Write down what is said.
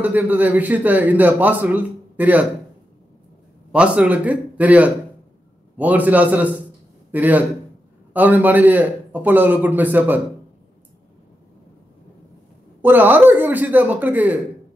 என்ற விஷயத்தை இந்த பாஸ்டர்கள் தெரியாது, பாஸ்டர்களுக்கு தெரியாது, மோகன் சி லாசரஸ் தெரியாது, அவருடைய மனைவியை அப்போலோவில் கொண்டு போய் சேர்ப்பார். ஒரு ஆரோக்கிய விஷயத்தை மக்களுக்கு